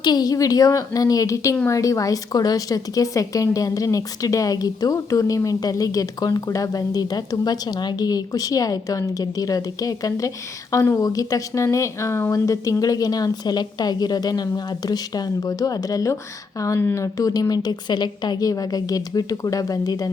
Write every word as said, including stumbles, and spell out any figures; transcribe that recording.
ಈ ವಿಡಿಯೋ ನಾನು ಎಡಿಟಿಂಗ್ ಮಾಡಿ ವಾಯ್ಸ್ ಕೊಡೋ ಅಷ್ಟೊತ್ತಿಗೆ ಸೆಕೆಂಡ್ ಡೇ, ಅಂದರೆ ನೆಕ್ಸ್ಟ್ ಡೇ ಆಗಿತ್ತು. ಟೂರ್ನಿಮೆಂಟಲ್ಲಿ ಗೆದ್ಕೊಂಡು ಕೂಡ ಬಂದಿದ್ದ. ತುಂಬ ಚೆನ್ನಾಗಿ ಖುಷಿ ಆಯಿತು ಅವ್ನು ಗೆದ್ದಿರೋದಕ್ಕೆ. ಯಾಕಂದರೆ ಅವನು ಹೋಗಿದ ತಕ್ಷಣವೇ ಒಂದು ತಿಂಗಳಿಗೇನೆ ಅವ್ನು ಸೆಲೆಕ್ಟ್ ಆಗಿರೋದೇ ನಮ್ಮ ಅದೃಷ್ಟ ಅನ್ಬೋದು. ಅದರಲ್ಲೂ ಅವನು ಟೂರ್ನಿಮೆಂಟಿಗೆ ಸೆಲೆಕ್ಟ್ ಆಗಿ ಇವಾಗ ಗೆದ್ದುಬಿಟ್ಟು ಕೂಡ ಬಂದಿದ್ದಾನೆ.